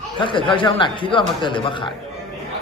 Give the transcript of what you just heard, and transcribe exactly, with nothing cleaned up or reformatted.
ถ้าเกิดเขาชั่งน้ำหนักคิดว่ามาเกินหรือมาขาด